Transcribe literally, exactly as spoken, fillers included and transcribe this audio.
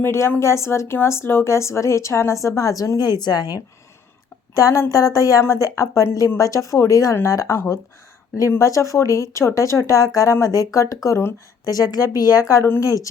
Medium गॅसवर किंवा slow गॅसवर हे छान असं भाजून घ्यायचं आहे. त्यानंतर आता यामध्ये आपण लिंबाच्या फोडी घालणार आहोत. लिंबाच्या फोडी छोट्या छोट्या आकारामध्ये कट करून त्याच्यातल्या बिया काढून घ्यायच्या.